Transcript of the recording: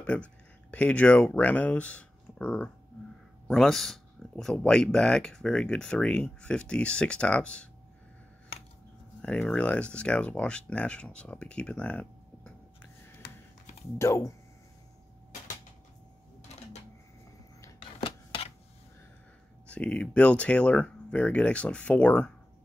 We have Pedro Ramos, or Ramos, with a white back. Very good 3. 56 Topps. I didn't even realize this guy was a Washington National, so I'll be keeping that. Dough. See, Bill Taylor, very good, excellent 4.